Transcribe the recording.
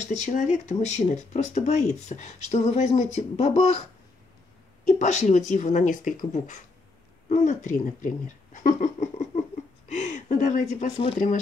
Что человек-то, мужчина этот, просто боится, что вы возьмете бабах и пошлете его на несколько букв. Ну, на 3, например. Ну, давайте посмотрим,